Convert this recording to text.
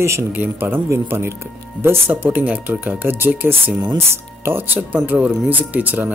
Game படம் win பண்ணிருக்கு. Best supporting ஆக்டருக்காக JK Simmons, torture பண்ணுற ஒரு மியூசிக் டீச்சராக.